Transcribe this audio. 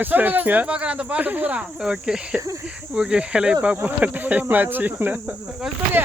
அந்த பாட்டு பூரா. ஓகே ஓகே, வேலையை பார்ப்போம், டைம் ஆச்சு. கஸ்தூரி.